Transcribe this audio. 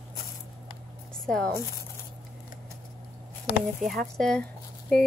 So, I mean, if you have to bury